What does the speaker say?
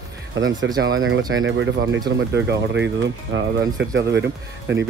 അതനുസരിച്ചാണ് ഞങ്ങൾ ചൈനയിൽ പോയിട്ട് ഫർണിച്ചറും മറ്റുമൊക്കെ ഓർഡർ ചെയ്തതും. അതനുസരിച്ച് അത് വരും. ഇനി.